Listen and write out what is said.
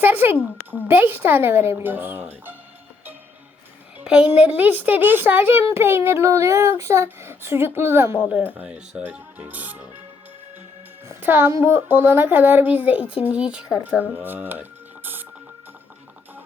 İstersek 5 tane verebiliyoruz. Vay. Peynirli istediği sadece mi peynirli oluyor yoksa sucuklu da mı oluyor? Hayır, sadece peynirli ol. Tamam, bu olana kadar biz de ikinciyi çıkartalım. Vay.